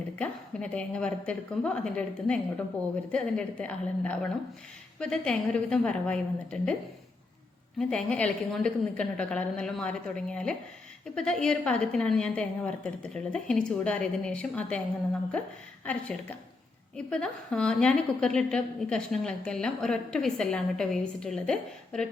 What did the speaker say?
എടുക്കുക. പിന്നെ തേങ്ങ വറുത്തെടുക്കുമ്പോൾ അതിന്റെ അടുത്ത് നിന്ന് എങ്ങോട്ടും പോകരുത്, അതിന്റെ അടുത്ത് ആളുണ്ടാവണം. ഇപ്പോൾ ഇത് തേങ്ങ ഒരുവിധം വറവായി വന്നിട്ടുണ്ട്. തേങ്ങ ഇളക്കിക്കൊണ്ട് നിൽക്കണം കേട്ടോ, കളർ നല്ല മാറി തുടങ്ങിയാൽ. ഇപ്പോൾ ഇതാ ഈ ഒരു പാകത്തിനാണ് ഞാൻ തേങ്ങ വറുത്തെടുത്തിട്ടുള്ളത്. ഇനി ചൂടാറിയതിന് ശേഷം ആ തേങ്ങ ഒന്ന് നമുക്ക് അരച്ചെടുക്കാം. ഇപ്പോൾ ഇതാ ഞാൻ കുക്കറിലിട്ട് ഈ കഷ്ണങ്ങളൊക്കെ എല്ലാം ഒരൊറ്റ വിസലാണ് കേട്ടോ വേവിച്ചിട്ടുള്ളത്.